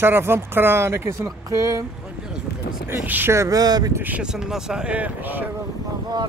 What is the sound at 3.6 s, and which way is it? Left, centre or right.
Speech, right.